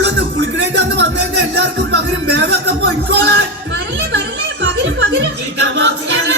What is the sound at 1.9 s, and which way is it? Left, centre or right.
Music, right.